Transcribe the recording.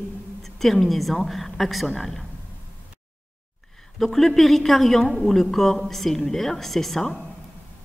Terminaisons axonales. Donc le péricaryon ou le corps cellulaire, c'est ça.